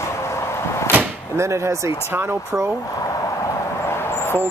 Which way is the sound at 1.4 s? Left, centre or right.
Right.